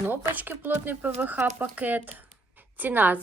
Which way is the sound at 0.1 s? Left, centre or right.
Right.